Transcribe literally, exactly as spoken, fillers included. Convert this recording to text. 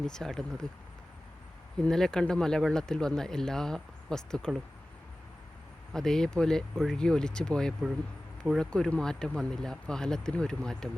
ചാടുന്നത്. ഇന്നലെ കണ്ട മലവെള്ളത്തിൽ വന്ന എല്ലാ വസ്തുക്കളും അതേപോലെ ഒഴുകി ഒലിച്ചു പോയപ്പോഴും പുഴക്കൊരു മാറ്റം വന്നില്ല, പാലത്തിനും ഒരു മാറ്റം.